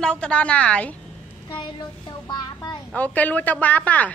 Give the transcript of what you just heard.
នៅទៅដល់ណាហើយ? គេលួចទៅបាបហើយ។ អូគេលួចទៅបាបហ่ะ។